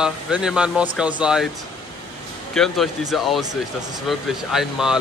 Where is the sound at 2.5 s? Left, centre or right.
Centre.